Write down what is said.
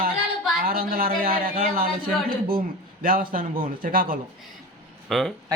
666 ఎకరాల 4 సెంట్లకి భూమి, దేవస్థానం భూములు శ్రీకాకుళం. ఆ?